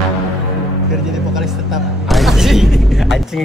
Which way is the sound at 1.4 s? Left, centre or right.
Centre.